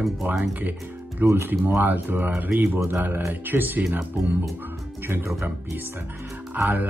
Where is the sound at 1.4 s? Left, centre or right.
Right.